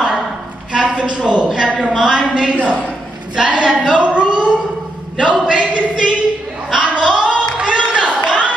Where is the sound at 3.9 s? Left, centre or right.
Right.